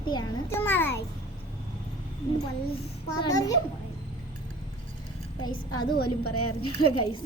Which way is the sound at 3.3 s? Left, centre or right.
Centre.